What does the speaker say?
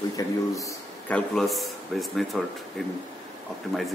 We can use calculus based method in optimizing.